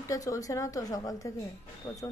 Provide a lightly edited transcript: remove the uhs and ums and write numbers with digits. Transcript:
চলছে না তো সকাল থেকে প্রচণ্ড।